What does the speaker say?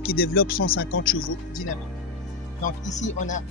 Qui développe 150 chevaux dynamiques. Donc ici, on a